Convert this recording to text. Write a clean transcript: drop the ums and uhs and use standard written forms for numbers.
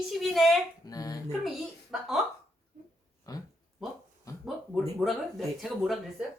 20이네. 네. 그러면 어? 응? 뭐? 응? 뭐? 네. 뭐라고요? 네. 제가 뭐라 그랬어요?